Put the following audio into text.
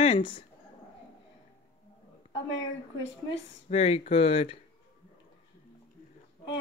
Friends. A Merry Christmas. Very good.